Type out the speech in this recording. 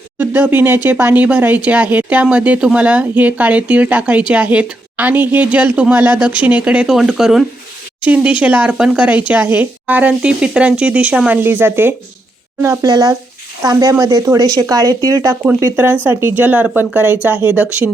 शुद्ध पिण्याचे पाणी भरायचे आहे. त्यामध्ये तुम्हाला हे काळे तीळ टाकायचे आहेत आणि हे जल तुम्हाला दक्षिणेकडे तोंड करून दक्षिण दिशेला अर्पण करायचे आहे, कारण ती पितरांची दिशा मानली जाते. आपल्याला तांब्यामध्ये थोडेसे काळे तीळ टाकून पितरांसाठी जल अर्पण करायचं आहे दक्षिण.